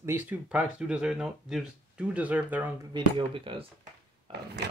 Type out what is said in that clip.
These two products do deserve their own video because you know,